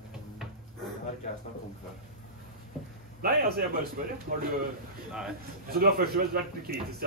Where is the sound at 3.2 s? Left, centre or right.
Right.